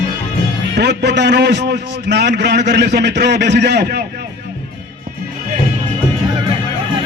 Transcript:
પોતપોતાનું સ્નાન ગ્રહણ કરી લેશો મિત્રો, બેસી જાઓ.